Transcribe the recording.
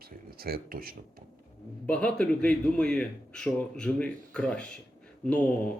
Це я точно пам'ятаю. Багато людей думає, що жили краще. Но